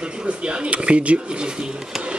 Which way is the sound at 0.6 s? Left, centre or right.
Right.